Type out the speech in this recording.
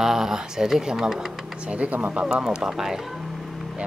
Ah, Cedric sama Papa mau papa ya. Ya.